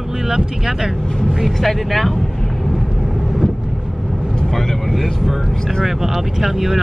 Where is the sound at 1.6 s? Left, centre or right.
Centre.